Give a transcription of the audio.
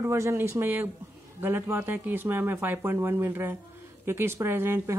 Version इसमें ये गलत बात है कि इसमें हमें 5.1 मिल रहा है, क्योंकि इस प्राइस रेंज पे।